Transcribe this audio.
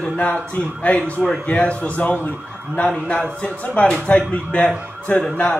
The 1980s where gas was only 99 cents. Somebody take me back to the